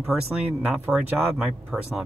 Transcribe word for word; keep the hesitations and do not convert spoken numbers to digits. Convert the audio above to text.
Personally, not for a job, my personal